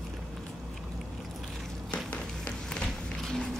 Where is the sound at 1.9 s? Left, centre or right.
Centre.